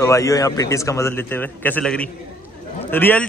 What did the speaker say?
तो भाइयों यहाँ पेटीज का मजा लेते हुए कैसे लग रही रियल?